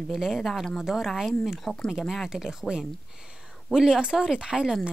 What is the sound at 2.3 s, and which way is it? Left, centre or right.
Speech, centre.